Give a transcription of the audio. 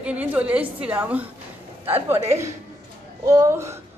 নিয়ে চলে এসেছিলাম। তারপরে ও।